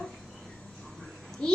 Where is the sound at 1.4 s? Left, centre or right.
Centre.